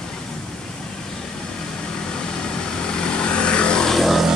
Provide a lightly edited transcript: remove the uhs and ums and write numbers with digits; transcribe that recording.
(no speech)